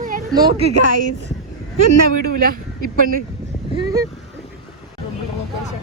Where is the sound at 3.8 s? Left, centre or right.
Centre.